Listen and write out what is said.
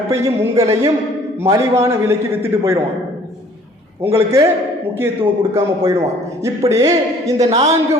நட்பையும் உங்களையும் மலிவான விலைக்கு வித்துட்டு போயிடுவான். உங்களுக்கு முக்கியத்துவம் கொடுக்காம போயிடுவான். இப்படி இந்த 4